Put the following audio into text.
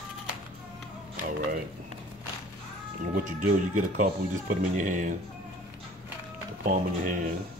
All right. And what you do, you get a couple, you just put them in your hand, the palm of your hand.